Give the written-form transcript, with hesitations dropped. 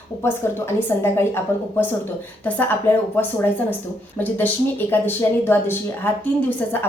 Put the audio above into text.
उपवास करतो आणि संध्याकाळी आपण उपवास सोडतो, तसा आपल्याला उपवास सोडायचा नसतो. म्हणजे दशमी, एकादशी आणि द्वादशी हा 3 दिवसाचा.